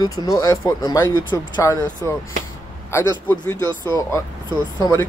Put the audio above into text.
To no effort on my YouTube channel, so I just put videos so somebody.